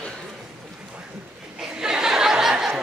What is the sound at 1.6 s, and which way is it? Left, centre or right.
Chuckle, centre.